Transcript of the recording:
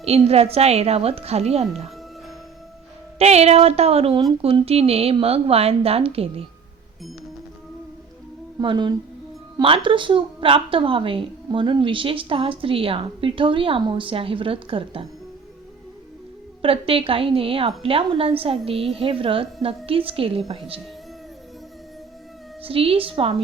इंद्राचा ऐरावत खाली आणला. त्या ऐरावतावरून कुंतीने मग वायनदान केले. म्हणून मातृसुख प्राप्त व्हावे म्हणून विशेषतः स्त्रिया पिठोरी अमावस्या हे व्रत करतात. प्रत्येक आईने आपल्या मुलांसाठी हे व्रत नक्कीच केले पाहिजे. श्री स्वामी.